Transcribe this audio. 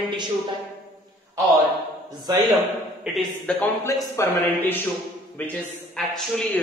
Tissue होता है और xylem, it is the complex permanent tissue which is actually